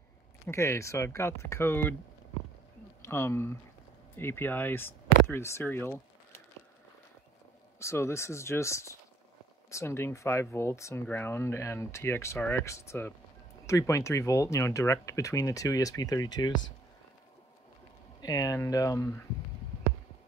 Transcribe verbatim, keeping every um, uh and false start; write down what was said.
Okay, so I've got the code um, A P I through the serial. So this is just sending five volts and ground and T X R X. It's a three point three volt, you know, direct between the two E S P thirty-twos. And um,